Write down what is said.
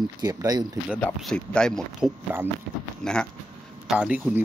เก็บได้จนถึงระดับ10ได้หมดทุกดันนะฮะ การที่คุณมี